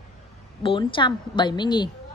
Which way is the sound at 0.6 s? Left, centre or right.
Left.